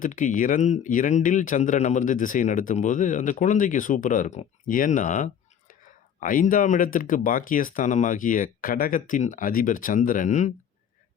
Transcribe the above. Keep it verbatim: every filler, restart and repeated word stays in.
இரண் இரண்டில் சந்திரன் அமர்ந்து திசை நடத்தும் போது அந்த குழந்தைக்கு சூப்பராக இருக்கும். ஏன்னா ஐந்தாம் இடத்திற்கு பாக்கியஸ்தானமாகிய கடகத்தின் அதிபர் சந்திரன்.